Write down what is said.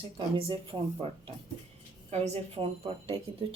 কামিজের ফ্রন্ট পার্টটায় কিন্তু।